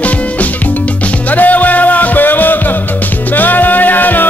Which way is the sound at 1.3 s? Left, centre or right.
Left.